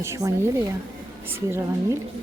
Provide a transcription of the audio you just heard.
Ванілія, свіжа ваніль.